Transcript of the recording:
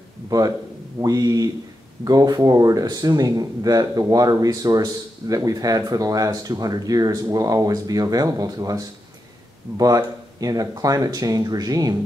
But we go forward assuming that the water resource that we've had for the last 200 years will always be available to us. But in a climate change regime,